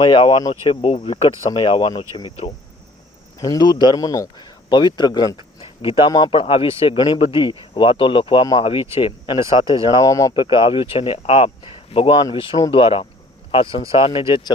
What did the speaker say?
આવવાનો છે, બહુ વિકટ સમય આવવાનો છે મિત્રો. હિન્દુ ધર્મનો પવિત્ર ગ્રંથ ગીતામાં પણ આ વિશે ઘણી બધી વાતો લખવામાં આવી છે અને સાથે જણાવવામાં પણ આવ્યું છે ને આ ભગવાન વિષ્ણુ દ્વારા આ સંસારને જે